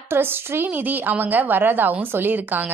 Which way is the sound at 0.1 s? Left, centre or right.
Right.